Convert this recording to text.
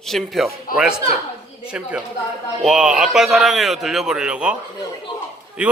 쉼표, rest, 쉼표. 와, 아빠 사랑해요 들려버리려고?